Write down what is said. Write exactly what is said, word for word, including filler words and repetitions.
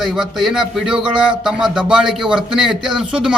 ಇವತ್ತು ಏನ P D ಒಗಳ ತಮ್ಮ ದಬ್ಬಾಳಿಕೆ ವರ್ತನೆ ಐತಿ, ಅದನ್ನು ಸುದ್ದಿ.